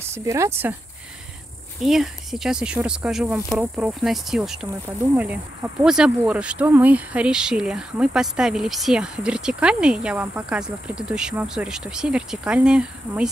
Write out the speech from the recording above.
Собираться. И сейчас еще расскажу вам про профнастил, что мы подумали. По забору, что мы решили. Мы поставили все вертикальные, я вам показывала в предыдущем обзоре, что все вертикальные мы